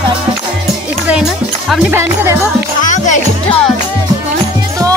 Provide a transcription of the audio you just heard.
इस ना अपनी बहन को देखो। आ गए। दो।